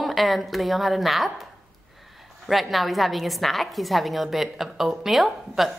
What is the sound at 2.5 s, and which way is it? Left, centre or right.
A woman's voice, centre.